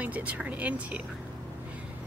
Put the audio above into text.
To turn into.